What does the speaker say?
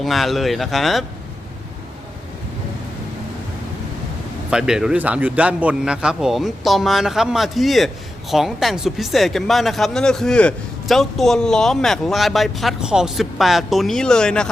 งานเลยนะครับ ไฟเบรกดวงที่ 3 อยู่ด้านบนนะครับผมต่อมานะครับมาที่ของแต่งสุดพิเศษกันบ้างนะครับ นั่นก็คือเจ้าตัวล้อแม็กลายใบพัดขอบ 18 ตัวนี้เลยนะค